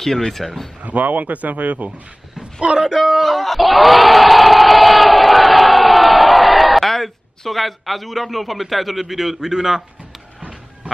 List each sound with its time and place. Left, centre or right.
0.3 s speech: centre
0.8 s a man's voice: right
2.6 s speech: right
2.9 s speech: centre
3.3 s battle cry: centre
9.5 s speech: centre